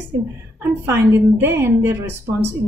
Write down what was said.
And finding then the response in